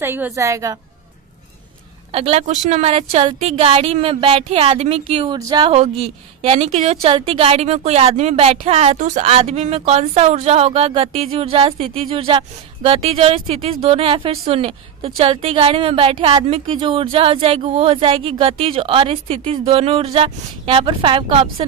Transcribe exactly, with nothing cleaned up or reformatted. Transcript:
सही हो जाएगा। अगला क्वेश्चन हमारा, चलती गाड़ी में बैठे आदमी की ऊर्जा होगी, यानी कि जो चलती गाड़ी में कोई आदमी बैठा है तो उस आदमी में कौन सा ऊर्जा होगा? गतिज ऊर्जा, स्थितिज ऊर्जा, गतिज और स्थितिज दोनों या फिर शून्य। तो चलती गाड़ी में बैठे आदमी की जो ऊर्जा हो जाएगी वो हो जाएगी गतिज और स्थितिज दोनों ऊर्जा। यहाँ पर फाइव का ऑप्शन।